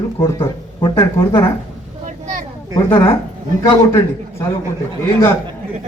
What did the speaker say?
కొడతారు. కొడతారా? కొడతారా? ఇంకా కొట్టండి చదువుకుంటే ఏం కాదు.